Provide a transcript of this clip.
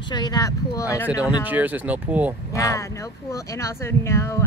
Show you that pool. I would say the only Jersey is no pool. Yeah, no pool, and also no.